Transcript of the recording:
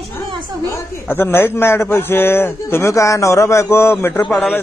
असं होईल. आता नाहीत माझ्याकडे पैसे. तुम्ही काय नवरा बायको मीटर पाडायला.